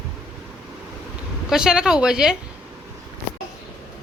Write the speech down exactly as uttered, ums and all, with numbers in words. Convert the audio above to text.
कशाला खाऊ पाहिजे?